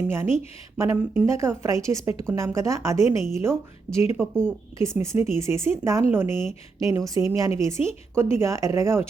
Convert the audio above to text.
సేమియాని మనం ఇందాక ఫ్రై చేసి పెట్టుకున్నాం కదా, అదే నెయ్యిలో జీడిపప్పు కిస్మిస్ని తీసేసి దానిలోనే నేను సేమియాని వేసి కొద్దిగా ఎర్రగా.